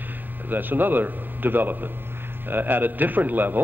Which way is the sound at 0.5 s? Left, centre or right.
Right.